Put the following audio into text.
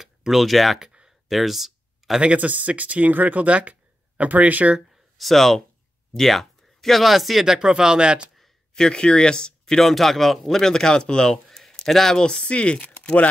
Brutal Jack. There's, I think it's a 16 critical deck, I'm pretty sure. So, yeah. If you guys want to see a deck profile on that, if you're curious, if you know what I'm talking about, let me know in the comments below, and I will see what I